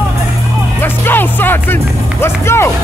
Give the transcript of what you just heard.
Let's go, Santi. Let's go.